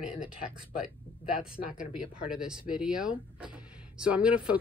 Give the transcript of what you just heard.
In the text, but that's not going to be a part of this video. So I'm going to focus.